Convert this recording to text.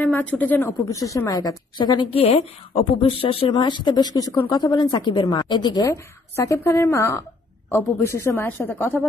মা ছুটে যান অপু বিশ্বাসের মায়ের কাছে। সেখানে গিয়ে অপু বিশ্বাসের মায়ের সাথে বেশ কিছুক্ষণ কথা বলেন সাকিবের মা। এদিকে সাকিব খানের মা অপু বিশ্বাসের মায়ের সাথে কথা।